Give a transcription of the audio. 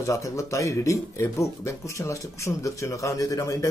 যা থাকলো তাই, reading a book. Then question, লাস্টে কোশ্চেন চিহ্ন, কারণ যেহেতু এটা আমার।